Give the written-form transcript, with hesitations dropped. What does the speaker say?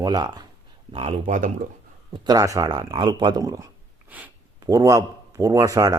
మూల 4 పాదములు, ఉత్తరాషాఢ 4 పాదములు, పూర్వాషాఢ.